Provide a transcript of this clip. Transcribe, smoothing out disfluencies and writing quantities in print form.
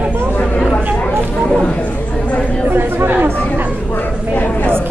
Thanks for having us.